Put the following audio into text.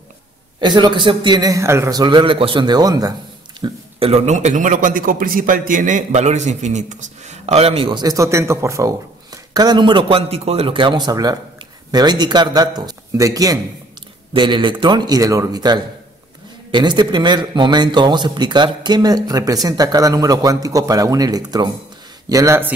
Eso es lo que se obtiene al resolver la ecuación de onda. El número cuántico principal tiene valores infinitos. Ahora, amigos, esto atentos por favor. Cada número cuántico de lo que vamos a hablar me va a indicar datos. ¿De quién? Del electrón y del orbital. En este primer momento vamos a explicar qué me representa cada número cuántico para un electrón. Ya en la